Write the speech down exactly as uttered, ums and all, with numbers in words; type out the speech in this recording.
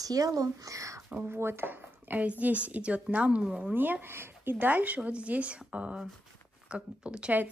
Телу. Вот здесь идет на молнии, и дальше вот здесь как бы получается.